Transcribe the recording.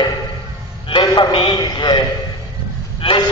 Le famiglie, le